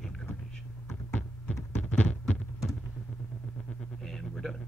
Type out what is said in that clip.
Incarnation. And we're done.